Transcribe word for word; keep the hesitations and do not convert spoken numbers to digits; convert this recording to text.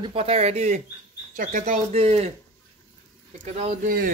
The pot already. Check it out there. Check it out there.